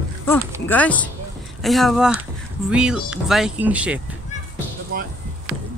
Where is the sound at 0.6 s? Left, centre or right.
Centre.